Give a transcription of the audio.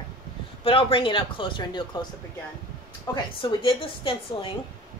But I'll bring it up closer and do a close-up again. Okay, so we did the stenciling.